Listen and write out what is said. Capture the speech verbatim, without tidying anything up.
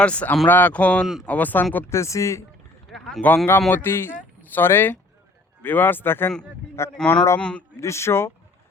আমরা এখন অবস্থান করতেছি গঙ্গামতি চরে। ভিউয়ার্স, দেখেন এক মনোরম দৃশ্য।